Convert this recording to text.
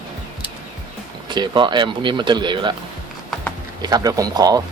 โอเค เพราะแอมป์พวกนี้มันจะเหลืออยู่แล้ว โอเคครับเดี๋ยวผมขอ